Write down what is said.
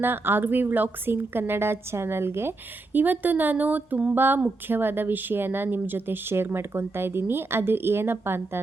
RV vlogs ಇನ್ ಕನ್ನಡ ಚಾನಲ್ಗೆ. ಇವತ್ತು ನಾನು ತುಂಬ ಮುಖ್ಯವಾದ ವಿಷಯನ ನಿಮ್ಮ ಜೊತೆ ಶೇರ್ ಮಾಡ್ಕೊತಾ ಇದ್ದೀನಿ. ಅದು ಏನಪ್ಪ ಅಂತ.